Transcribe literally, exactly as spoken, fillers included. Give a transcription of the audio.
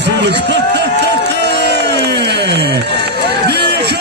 Publiku. Nije.